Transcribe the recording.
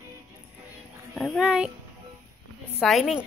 All right. Signing